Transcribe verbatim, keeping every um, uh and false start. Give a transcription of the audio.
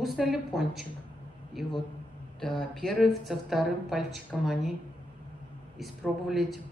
Вкусный ли пончик? И вот да, первый со вторым пальчиком они испробовали эти.